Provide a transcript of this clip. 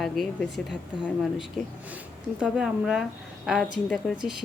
লাগে, বেঁচে থাকতে হয় মানুষকে। তবে আমরা চিন্তা করেছি।